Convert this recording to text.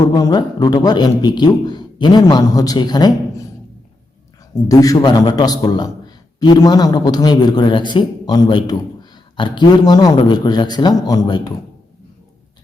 করবো আমরা root over NPQ। N এর মান হচ্ছে এখানে 200 বার আমরা টস করলাম। পির মান আমরা প্রথমেই বের করে রাখছি 1/2, আর কিউ এর মানও আমরা বের করে রাখছিলাম 1/2।